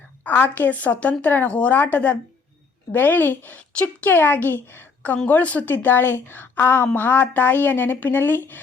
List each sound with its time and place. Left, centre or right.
0.3 s speech: left